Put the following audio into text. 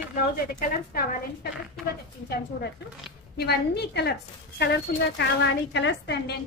Blouse అయితే colours కావాలి, colours కూడా తెప్పించాను చూడొచ్చు. ఇవన్నీ కలర్స్ కలర్ఫుల్ గా కావాలి, కలర్స్ తండి.